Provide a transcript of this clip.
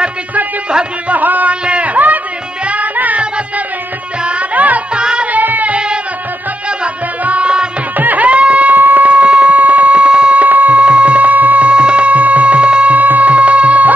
रक्षक भगवान।